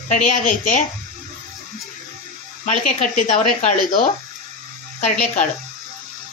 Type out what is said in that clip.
ರೆಡಿಯಾಗೈತೆ. ಮೊಳಕೆ ಕಟ್ಟಿದ ಅವರೆಕಾಳು ಇದು, ಕಡಲೆಕಾಳು.